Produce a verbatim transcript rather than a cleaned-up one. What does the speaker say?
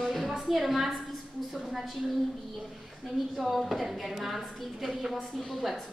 Je to vlastně románský způsob značení vín. Není to ten germánský, který je vlastně podle.